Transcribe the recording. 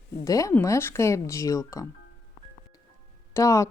Де мешкає бджілка? Так,